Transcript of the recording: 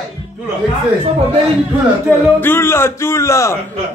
Tula, tula.